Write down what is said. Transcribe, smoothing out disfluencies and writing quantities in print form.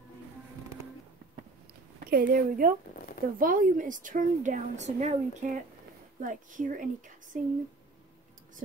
Okay, there we go. The volume is turned down, so now you can't, like, hear any cussing.